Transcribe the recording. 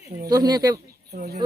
तो के।